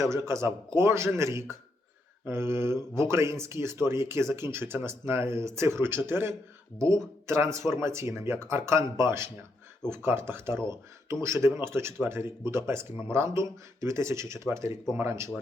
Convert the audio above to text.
Я вже казав, кожен рік в українській історії, який закінчується на цифру 4, був трансформаційним, як аркан башня в картах Таро. Тому що 94-й рік Будапештський меморандум, 2004 рік Помаранчева.